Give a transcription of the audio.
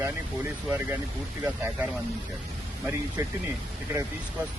కానీ పోలీసు వారు కానీ పూర్తిగా సహకారం అందించారు. మరి ఈ చెట్టుని ఇక్కడ తీసుకొస్తే.